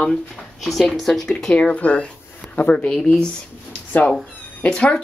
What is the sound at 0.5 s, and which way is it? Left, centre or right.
Speech, centre.